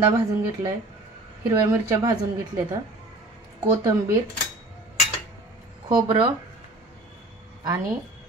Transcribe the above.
भाजून घेतलाय, हिरव्या मिरच्या भाजून घेतल्या, तर कोथिंबीर, खोबरं आणि.